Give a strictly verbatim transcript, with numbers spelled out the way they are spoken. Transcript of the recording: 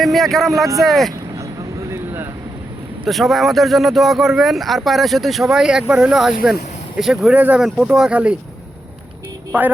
মিয়া কেরম লাগছে? আলহামদুলিল্লাহ। তো সবাই আমাদের জন্য দোয়া করবেন, আর পায়রা সেতু সবাই একবার হলেও আসবেন, এসে ঘুরে যাবেন পটুয়াখালী। পায়রা।